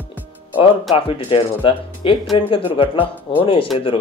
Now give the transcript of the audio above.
और काफ़ी डिटेल होता है। एक ट्रेन के दुर्घटना होने से।